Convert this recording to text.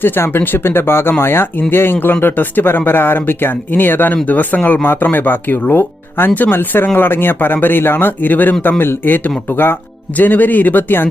ചാമ്പ്യൻഷിപ്പിന്റെ ഭാഗമായ India England test പരമ്പര ആരംഭിക്കാൻ ഇനി ഏതാനും ദിവസങ്ങൾ മാത്രമേ ബാക്കിയുള്ളൂ. 5 മത്സരങ്ങളടങ്ങിയ പരമ്പരയിലാണ് ഇരുവരും തമ്മിൽ ഏറ്റുമുട്ടുക. ജനുവരി 25